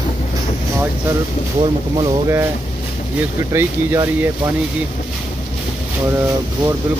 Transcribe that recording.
आज sir bore मुकम्मल हो गया है, ये उसकी ट्राई की जा रही है पानी की और बोर बिल्कुल।